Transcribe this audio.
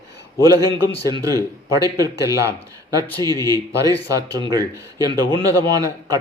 உலகெங்கும் சென்று படைப்பிற்கெல்லாம் நற்செய்தியை பறைசாற்றுங்கள் என்ற உன்னதமான.